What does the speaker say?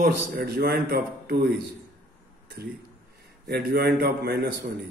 Course, adjoint of 2 is 3, adjoint of -1 is